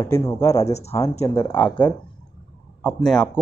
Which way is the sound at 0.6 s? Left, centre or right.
Left.